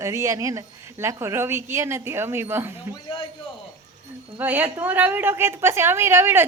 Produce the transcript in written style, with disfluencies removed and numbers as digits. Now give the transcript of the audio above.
રિયાની હે ને લાખો રવિ કીએ ને તે અમી ભાઈ તું રવિડો કે પછી અમી રવિડો.